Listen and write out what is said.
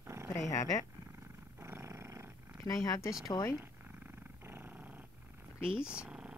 Could I have it? Can I have this toy? Please?